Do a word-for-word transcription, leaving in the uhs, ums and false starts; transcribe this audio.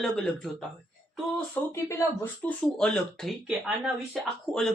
અલગ અલગ જોતા હોય. તો સૌથી પહેલા વસ્તુ શું અલગ થઈ કે આના વિશે આખું અલગ.